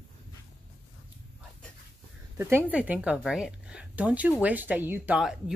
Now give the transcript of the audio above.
What? The things they think of, right? Don't you wish that you thought you